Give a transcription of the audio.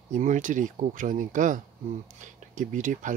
이물질이 있고 그러니까 이렇게 미리.